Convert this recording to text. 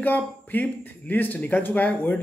का fifth list निकल चुका है। वेट।